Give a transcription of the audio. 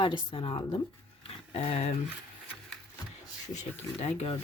Paris'ten aldım. Şu şekilde gördüğünüz.